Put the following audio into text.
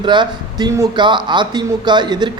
திமுக, அதிமுக எதிர்க்க.